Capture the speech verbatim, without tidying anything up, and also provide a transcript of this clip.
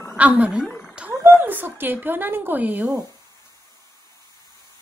악마는 더 무섭게 변하는 거예요.